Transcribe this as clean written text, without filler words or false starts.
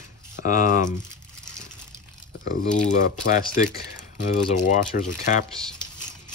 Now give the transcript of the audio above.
A little plastic, those are washers or caps.